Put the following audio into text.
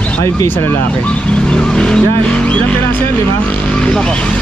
5K sa lalaki. Yan, ilang piraso yan, lima? Lima po.